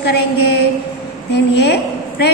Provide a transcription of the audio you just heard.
करेंगे। Then ये।